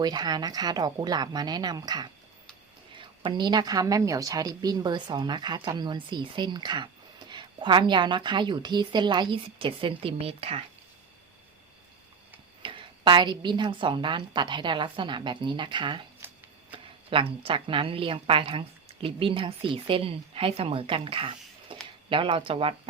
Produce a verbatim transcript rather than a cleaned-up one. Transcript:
ยทานะคะ ดอกกุหลาบมาแนะนำค่ะ วันนี้นะคะแม่เหมียวใช้ริบบิ้นเบอร์สองนะคะจำนวนสี่เส้นค่ะ ความยาวนะคะอยู่ที่เส้นละ ยี่สิบเจ็ดเซนติเมตรค่ะ ปลายริบบิ้นทั้งสองด้านตัดให้ได้ลักษณะแบบนี้นะคะ หลังจากนั้นเรียงปลายทั้งริบบิ้นทั้งสี่เส้นให้เสมอกันค่ะ แล้วเราจะวัด